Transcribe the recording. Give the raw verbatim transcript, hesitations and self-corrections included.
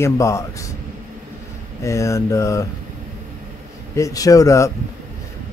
Box, and uh, it showed up.